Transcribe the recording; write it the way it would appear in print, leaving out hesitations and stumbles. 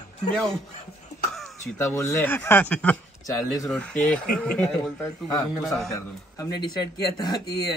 म्याऊ. चीता बोलले 40 रोटी. काय बोलताय तू? हा, तू सांग यार तू. हमने डिसाइड किया था कि.